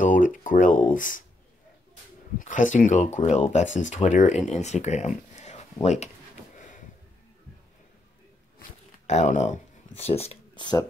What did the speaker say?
Gold Grills. Custom Gold Grill, that's his Twitter and Instagram. Like, I don't know. It's just